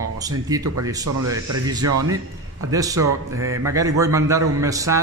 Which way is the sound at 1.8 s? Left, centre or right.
Right.